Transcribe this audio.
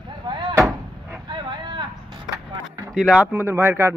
तिला आतमधून बाहेर काढ.